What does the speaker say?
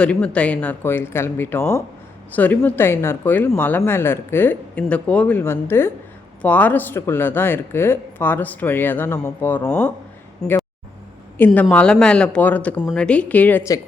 சொரிமுத்தையனார் கோயில் கிளம்பிட்டோம். சொரிமுத்தையனார் கோயில் மலை மேலே இருக்குது. இந்த கோவில் வந்து ஃபாரஸ்ட்டுக்குள்ளே தான் இருக்குது. ஃபாரஸ்ட் வழியாக தான் நம்ம போகிறோம். இங்கே இந்த மலை மேலே போகிறதுக்கு முன்னாடி கீழே செக்